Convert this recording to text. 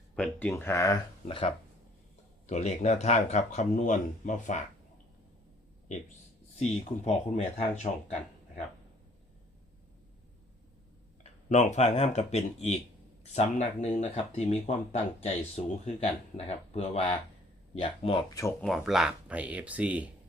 เพิ่นจึงหานะครับ ตัวเลขแนวทางครับคำนวณมาฝาก FC คุณพ่อคุณแม่ทางช่องกันนะครับ น้องฟ้างามก็เป็นอีกสำนักหนึ่งนะครับ ที่มีความตั้งใจสูงคือกันนะครับ เพื่อว่าอยากมอบโชคมอบลาภให้ FC